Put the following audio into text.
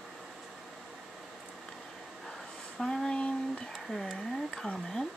Find her comment.